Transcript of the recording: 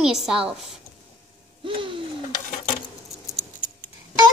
Yourself.